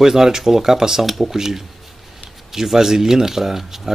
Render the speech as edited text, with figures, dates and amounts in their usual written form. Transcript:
Depois, na hora de colocar, passar um pouco de vaselina para